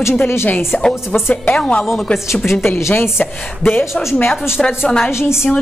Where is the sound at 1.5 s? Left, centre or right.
Centre.